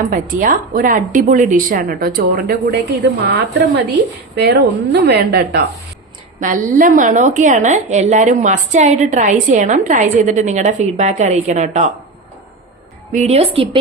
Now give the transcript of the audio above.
പറ്റിയ ഒരു അടിപൊളി ഡിഷാണ് കേട്ടോ. ചോറിന്റെ കൂടെയൊക്കെ ഇത് മാത്രം മതി, വേറെ ഒന്നും വേണ്ട കേട്ടോ. നല്ല മണമൊക്കെയാണ്. എല്ലാവരും മസ്റ്റായിട്ട് ട്രൈ ചെയ്യണം. ട്രൈ ചെയ്തിട്ട് നിങ്ങളുടെ ഫീഡ്ബാക്ക് അറിയിക്കണം കേട്ടോ. Video skip